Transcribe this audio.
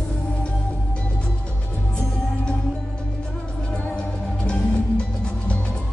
(no speech)